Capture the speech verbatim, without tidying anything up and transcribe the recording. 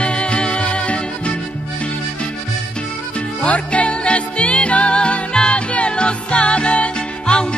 Porque el destino nadie lo sabe, aunque